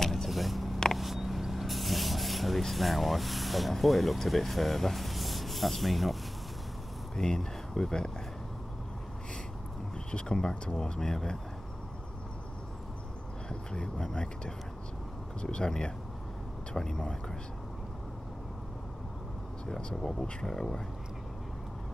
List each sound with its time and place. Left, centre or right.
0.0 s vehicle: centre
0.9 s spray: centre
7.2 s speech: centre
10.1 s speech: centre
13.5 s speech: centre
19.7 s speech: centre